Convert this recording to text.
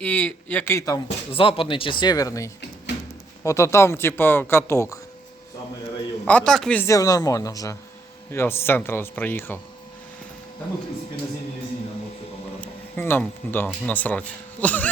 І який там западний чи северний. Ото там, типа, каток. Самый район. А так везде нормально вже. Я з центру ось приїхав. Да мы, в принципе, на зимней резине нам вообще по барабану. Нам, да, насрать.